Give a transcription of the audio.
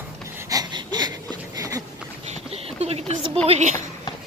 Look at this boy.